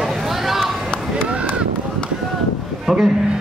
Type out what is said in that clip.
Oke.